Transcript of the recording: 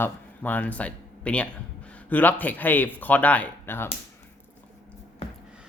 มันใส่ไปเนี่ย คือรับเทคให้คอร์สได้นะครับ